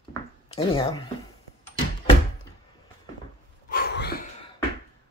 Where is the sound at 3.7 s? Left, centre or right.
Left.